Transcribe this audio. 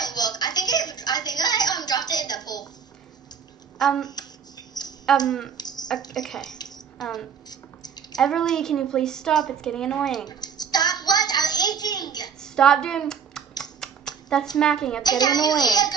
Look, I think I dropped it in the pool. Okay. Everly, can you please stop? It's getting annoying. Stop what? I'm eating. Stop doing that smacking. It's getting annoying.